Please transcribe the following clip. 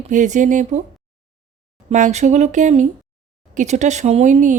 ভেজে নেব। মাংসগুলোকে আমি কিছুটা সময় নিয়ে।